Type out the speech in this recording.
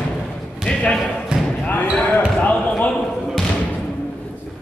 Hinten. Ja, sauber rum.